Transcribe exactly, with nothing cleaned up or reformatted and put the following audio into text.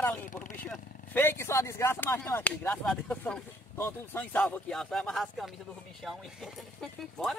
Limpa, o bichão. Feio que só a desgraça, mas estão aqui. Graças a Deus estão, estão tudo são em salvo aqui, ó. Só amarrar as camisas do bichão e... Bora!